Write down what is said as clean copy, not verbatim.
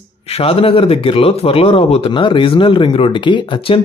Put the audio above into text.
షాద్నగర్ దగ్గరలో త్వరలో రాబోతున్న రీజనల్ రింగ్ రోడ్డుకి అత్యంత